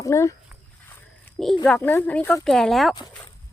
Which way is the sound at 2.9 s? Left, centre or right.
Centre.